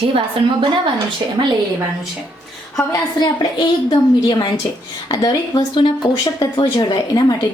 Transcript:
જે વાસણમાં બનાવવાનું છે એમાં લઈ લેવાનું છે. હવે આશરે આપણે એકદમ મીડિયમ આંચે આ દરેક વસ્તુના પોષક તત્વો જળવાય એના માટે.